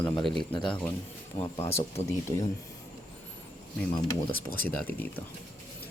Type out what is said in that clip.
Na maliliit na dahon, pumapasok po dito yun. May mga butas po kasi dati dito.